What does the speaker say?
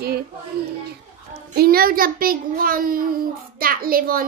You know the big ones that live on